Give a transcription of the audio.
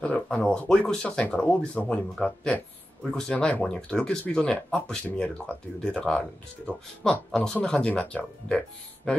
例えば、追い越し車線からオービスの方に向かって、追い越しじゃない方に行くと余計スピードね、アップして見えるとかっていうデータがあるんですけど、まあ、そんな感じになっちゃうんで、